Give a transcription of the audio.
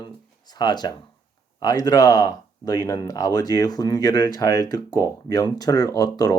4장. 아이들아, 너희는 아버지의 훈계를 잘 듣고 명철을 얻도록.